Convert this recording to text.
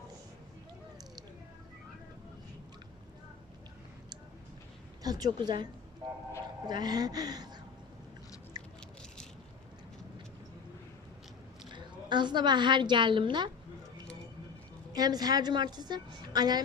Tadı çok güzel. Güzel. Aslında ben her geldiğimde, yani biz her cumartesi anneannem